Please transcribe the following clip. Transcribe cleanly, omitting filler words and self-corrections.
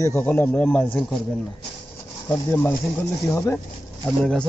কখনো আপনারা মালচিং করবেন না। খড় দিয়ে মালচিং করলে কি হবে, আপনার গাছে।